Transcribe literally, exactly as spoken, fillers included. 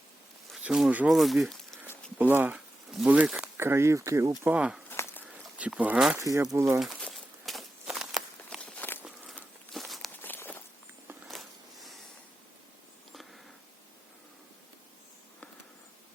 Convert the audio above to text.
В цьому жолобі була, були криївки УПА, типографія була.